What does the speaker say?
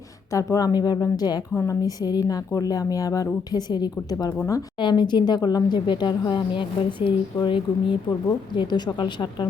তারপর আমি ভাবলাম যে এখন আমি সেহরি না করলে আমি আবার উঠে সেহরি করতে পারবো না। তাই আমি চিন্তা করলাম যে বেটার হয় আমি একবারে সেহরি করে ঘুমিয়ে পড়বো, যেহেতু সকাল 7টার।